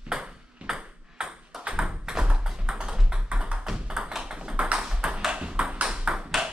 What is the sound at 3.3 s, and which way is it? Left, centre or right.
Tap, right.